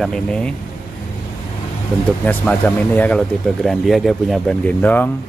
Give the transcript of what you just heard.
Ini bentuknya semacam ini ya. Kalau tipe Grandia dia punya ban gendong.